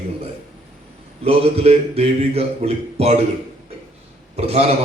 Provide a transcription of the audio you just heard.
ഉണ്ടായി. ലോകത്തിലെ ദൈവിക വെളിപ്പാടുകൾ പ്രധാനമായി.